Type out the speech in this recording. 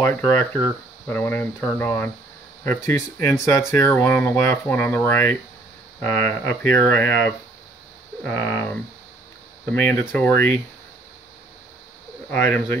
Flight director that I went in and turned on. I have two insets here, one on the left, one on the right. Up here I have the mandatory items that